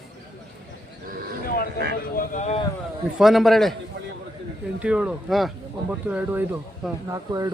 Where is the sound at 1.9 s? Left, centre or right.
Left.